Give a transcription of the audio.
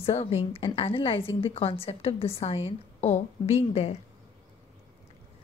Observing and analyzing the concept of Dasein or being there.